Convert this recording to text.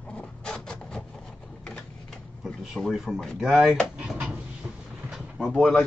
Put this away for my guy. My boy likes